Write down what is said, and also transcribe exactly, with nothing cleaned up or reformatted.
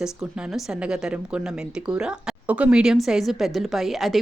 వేసుకుంటున్నాను. సన్నగా తరుముకున్న మెంతికూర, ఒక మీడియం సైజు పెద్దలపాయి, అదే.